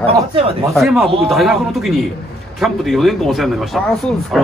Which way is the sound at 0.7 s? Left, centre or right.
Centre.